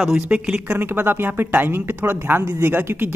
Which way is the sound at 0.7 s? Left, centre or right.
Right.